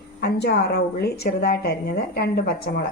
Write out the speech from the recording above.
5-6 ഉള്ളി ചെറുതായിട്ട് അരിഞ്ഞത്, 2 പച്ചമുളക്.